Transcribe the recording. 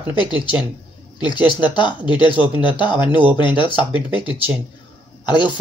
పై click చేయండి. Click చేసిన తర్వాత డీటెయిల్స్ ఓపెన్ తర్వాత అవన్నీ ఓపెన్ అయిన తర్వాత సబ్మిట్ పై క్లిక్ చేయండి. అలాగే.